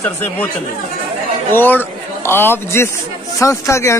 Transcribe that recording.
से वो चलेगी। और आप जिस संस्था के।